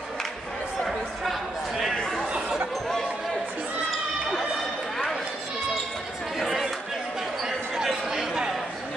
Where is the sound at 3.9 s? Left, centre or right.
Centre.